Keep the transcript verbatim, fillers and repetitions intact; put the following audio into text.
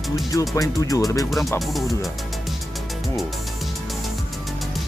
tujuh perpuluhan tujuh, lebih kurang empat puluh juga. Oh.